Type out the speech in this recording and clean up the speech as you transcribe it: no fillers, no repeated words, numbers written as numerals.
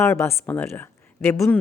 Basmaları ve bunun.